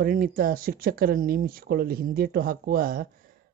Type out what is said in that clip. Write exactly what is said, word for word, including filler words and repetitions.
ಪರಿಣಿತ ಶಿಕ್ಷಕರನ್ನು ನೇಮಿಸಿಕೊಳ್ಳಲು ಹಿಂದೇಟು ಹಾಕುವ.